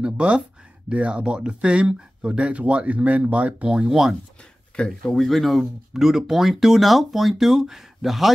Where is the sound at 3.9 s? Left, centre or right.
Centre.